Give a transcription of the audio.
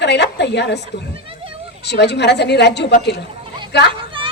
करायला तयार असतो. शिवाजी महाराजांनी राज्य उभा केलं का?